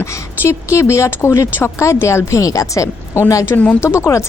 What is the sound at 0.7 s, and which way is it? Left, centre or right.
Speech, left.